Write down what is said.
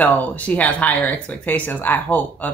So she has higher expectations, I hope, of